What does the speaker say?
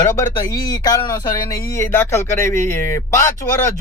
બરોબર? તો ઈ કારણોસર એને ઈ દાખલ કરાવી. 5 વર્ષ.